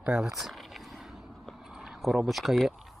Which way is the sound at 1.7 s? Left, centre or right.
Centre.